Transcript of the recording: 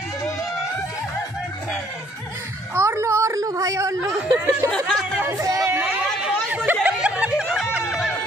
और लो, और लो भाई, और लो।